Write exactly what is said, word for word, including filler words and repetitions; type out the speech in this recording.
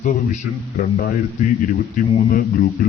Vision രണ്ടായിരത്തി ഇരുപത്തിമൂന്ന് ഗ്രൂപ്പിൽ.